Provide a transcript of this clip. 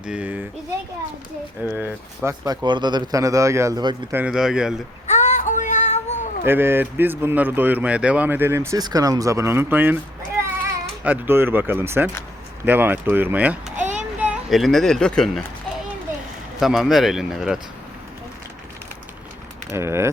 Bize gelecek. Evet. Bak bak, orada da bir tane daha geldi. Bak, bir tane daha geldi. Aa, o yavru. Evet, biz bunları doyurmaya devam edelim. Siz kanalımıza abone olmayı unutmayın. Bay bay. Hadi doyur bakalım sen. Devam et doyurmaya. Elimde. Elinde değil, dök önüne. Elimde. Tamam, ver elinle ver hadi. Evet.